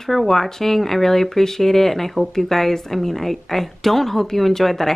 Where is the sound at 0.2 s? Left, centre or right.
Centre.